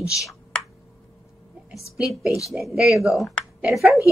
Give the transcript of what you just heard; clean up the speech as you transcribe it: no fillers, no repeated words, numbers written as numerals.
Split page then. There you go. Then from